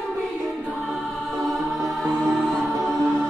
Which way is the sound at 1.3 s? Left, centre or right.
Centre.